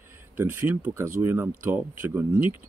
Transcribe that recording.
Ten film pokazuje nam to, czego nikt